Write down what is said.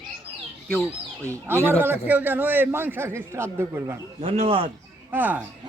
কেউ ওই আমার বেলা কেউ যেন এই মাংসাশী শ্রাদ্ধ করবে না। ধন্যবাদ। হ্যাঁ।